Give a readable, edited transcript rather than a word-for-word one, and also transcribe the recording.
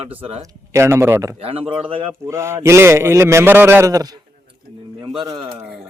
Sir. 2 number order. 2 number ವಾರ್ಡ್ದಾಗ ಪೂರಾ. ಇಲ್ಲಿ member ಅವ್ರು ಯಾರು ಇದಾರೆ? ಮೆಂಬರ್.